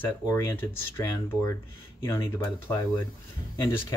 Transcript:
That oriented strand board. You don't need to buy the plywood, and just